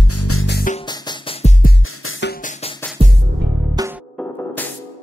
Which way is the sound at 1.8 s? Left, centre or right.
Left.